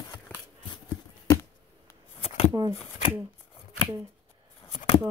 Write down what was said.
1, 2, 3, 4.